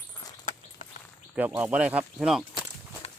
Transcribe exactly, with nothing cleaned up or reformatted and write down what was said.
เกือบออกมาได้ครับพี่น้อง